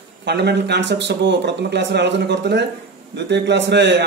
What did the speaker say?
Fundamental concept ସବୁ ପ୍ରଥମ କ୍ଲାସରେ ଆଲୋଚନା କରିଥିଲେ। ଦ୍ୱିତୀୟ କ୍ଲାସରେ।